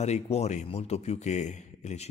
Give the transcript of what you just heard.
I cuori molto più che le